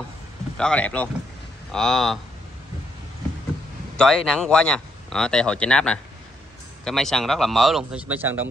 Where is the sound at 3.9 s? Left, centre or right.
Centre.